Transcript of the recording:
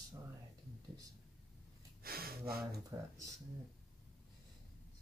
Side and do some line for that.